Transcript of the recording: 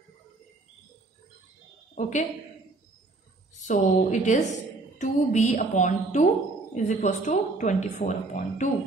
Okay, so it is 2b upon 2 is equals to 24 upon 2.